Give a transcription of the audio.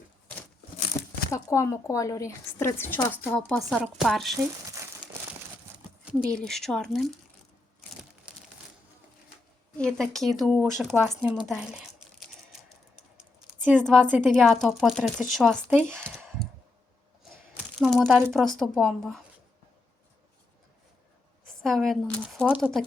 В такому кольорі з 36 по 41. Білі з чорним. І такі дуже класні моделі. Ці з 29 по 36. Ну, модель просто бомба. Все видно на фото.